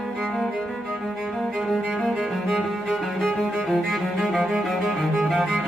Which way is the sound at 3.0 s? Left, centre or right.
Centre.